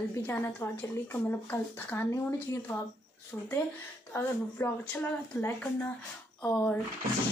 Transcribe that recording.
भी जाना, तो आज जल्दी का मतलब कल थकान नहीं होनी चाहिए, तो आप सोते हैं। तो अगर ब्लॉग अच्छा लगा तो लाइक करना और।